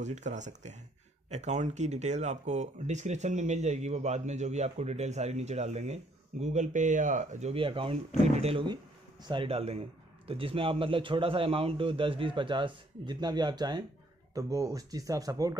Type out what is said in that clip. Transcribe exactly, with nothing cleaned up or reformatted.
करा सकते हैं। अकाउंट की डिटेल आपको डिस्क्रिप्शन में मिल जाएगी, वो बाद में जो भी आपको डिटेल सारी नीचे डाल देंगे। गूगल पे या जो भी अकाउंट की डिटेल होगी सारी डाल देंगे। तो जिसमें आप मतलब छोटा सा अमाउंट दस बीस पचास जितना भी आप चाहें तो वो उस चीज़ से आप सपोर्ट।